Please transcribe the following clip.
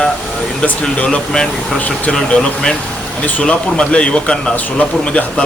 Industrial development, infrastructural development आणि सोलापूरमधल्या युवकांना सोलापूरमध्ये हाताला.